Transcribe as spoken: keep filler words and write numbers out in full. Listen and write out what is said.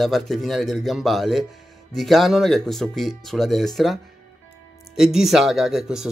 La parte finale del gambale di Canon, che è questo qui sulla destra, e di Saga, che è questo.